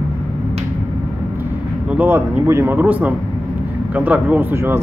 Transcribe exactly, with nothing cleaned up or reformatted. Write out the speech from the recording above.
Ну да ладно, не будем о грустном. Контракт в любом случае у нас.